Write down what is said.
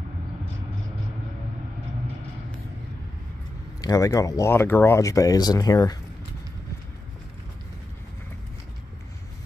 Yeah, they got a lot of garage bays in here.